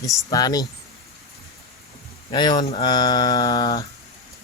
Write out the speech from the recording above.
Pakistani. Ngayon,